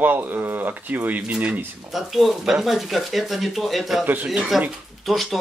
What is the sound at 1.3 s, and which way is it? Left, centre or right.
Speech, right.